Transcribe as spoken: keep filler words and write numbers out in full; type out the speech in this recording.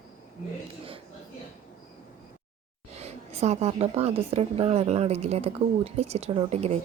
സാധാരണ പാദസരം ഇടുന്ന ആളുകളാണെങ്കിൽ അതൊക്കെ ഊരി വെച്ചിട്ടാണ് കേട്ടോ ഇങ്ങനെ.